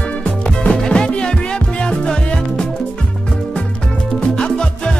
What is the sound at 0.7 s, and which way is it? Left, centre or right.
Music, centre.